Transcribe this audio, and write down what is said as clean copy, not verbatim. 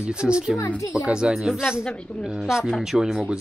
Медицинским показаниям с ним ничего не могут.